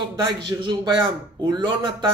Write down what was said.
דייג שרשור בים. הוא לא נתן.